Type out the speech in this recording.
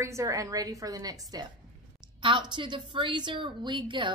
Freezer and ready for the next step. Out to the freezer we go.